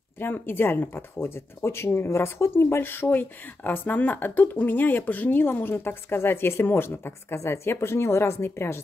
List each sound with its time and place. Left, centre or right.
0.2 s speech: left